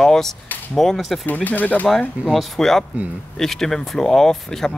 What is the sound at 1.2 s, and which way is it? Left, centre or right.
Speech, left.